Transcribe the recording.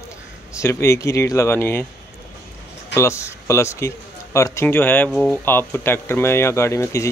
सिर्फ एक ही रीड लगानी है प्लस की। अर्थिंग जो है वो आप ट्रैक्टर में या गाड़ी में किसी।